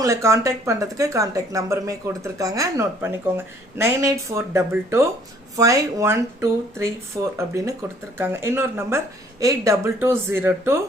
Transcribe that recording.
உங்களை காண்டாக்ட் பண்ணுறதுக்கு காண்டாக்ட் நம்பருமே கொடுத்துருக்காங்க, நோட் பண்ணிக்கோங்க. 9842251234 அப்படின்னு கொடுத்துருக்காங்க. இன்னொரு நம்பர் 82202.